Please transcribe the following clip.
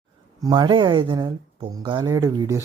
മഴയായതിനാൽ പൊങ്കാലയുടെ videos.